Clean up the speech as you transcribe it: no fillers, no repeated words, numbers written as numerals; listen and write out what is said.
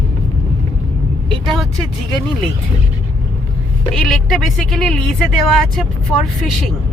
এটা হচ্ছে জিগানি লেক। এই লেকটা বেসিক্যালি লিজে দেওয়া আছে ফর ফিশিং।